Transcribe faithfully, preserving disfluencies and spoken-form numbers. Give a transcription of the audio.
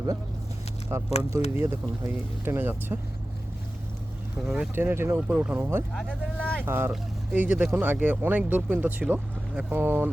তারপর দড়ি দিয়ে দেখুন ভাই টেনে যাচ্ছে, এভাবে টেনে টেনে উপরে ওঠানো হয়। আর এই যে দেখুন, আগে অনেক দূর পর্যন্ত ছিল, এখন।